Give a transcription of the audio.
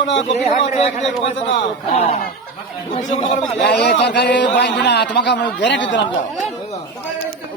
এই তরকারি বাঁচবে না, তোমাকে আমি গ্যারান্টি দিলাম, যাও।